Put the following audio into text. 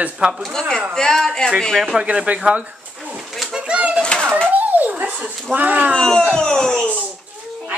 Does Papa, Look at that, Emmy. Great Grandpa get a big hug? Wow.